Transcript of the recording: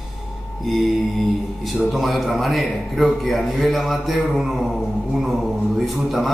Y se lo toma de otra manera. Creo que a nivel amateur uno lo disfruta más.